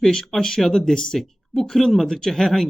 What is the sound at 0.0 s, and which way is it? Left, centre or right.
Speech, centre.